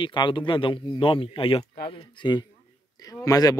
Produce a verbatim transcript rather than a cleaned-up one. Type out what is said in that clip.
Carga do grandão, enorme aí, ó. Sim. Mas é bom.